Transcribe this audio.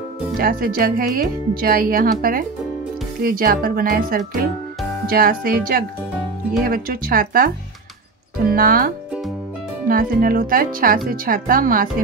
जा से जग है ये, जा यहाँ पर है इसलिए जा पर बनाया सर्किल, जा से जग। ये है बच्चों छाता, तो ना, ना से नल होता है, छा से छाता, माँ से।